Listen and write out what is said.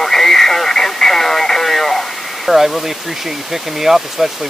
Location is Kitchener, Ontario. I really appreciate you picking me up, especially